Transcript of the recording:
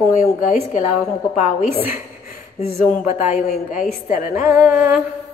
Ngayon guys, kailangan ko magpapawis. Zumba tayo ngayon guys. Tara na!